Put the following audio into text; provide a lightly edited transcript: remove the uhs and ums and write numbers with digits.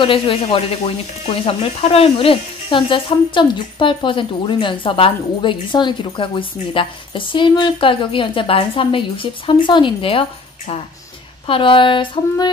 거래소에서 거래되고 있는 비트코인 선물 8월물은 현재 3.68% 오르면서 10,502선을 기록하고 있습니다. 실물 가격이 현재 10,363선인데요. 자, 8월 선물